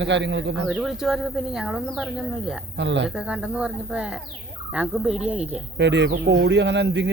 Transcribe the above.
കാര്യങ്ങൾക്കൊന്നും അവർ വിളിച്ചു പറഞ്ഞപ്പോൾ പിന്നെ ഞങ്ങളൊന്നും പറഞ്ഞൊന്നുമില്ല. അല്ലേ? ഇതൊക്കെ കണ്ടെന്ന് പറഞ്ഞപ്പോൾ ഞങ്ങൾക്കും പേടിയായില്ലേ. പേടിയായി. ഇപ്പൊ കോഴി അങ്ങനെ എന്തെങ്കിലും.